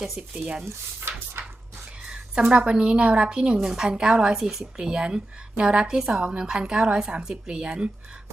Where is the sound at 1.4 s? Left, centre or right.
Right.